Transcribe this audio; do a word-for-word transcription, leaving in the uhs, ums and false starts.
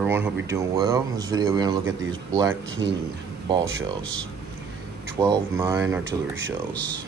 Everyone, hope you're doing well. In this video, we're gonna look at these Black King ball shells, twelve mine artillery shells.